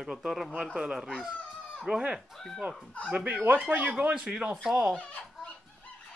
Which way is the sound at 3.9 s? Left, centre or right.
Right.